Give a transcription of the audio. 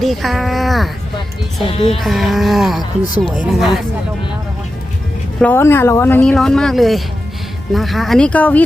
ดีค่ะ สวัสดีค่ะ คุณสวยนะคะ ร้อนค่ะร้อนวันนี้ร้อนมากเลย นะคะ อันนี้ก็วิ